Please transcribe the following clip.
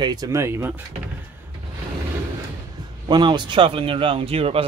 To me, but when I was travelling around Europe, as